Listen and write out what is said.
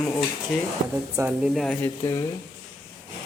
Okay, आता चाललेले आहेत.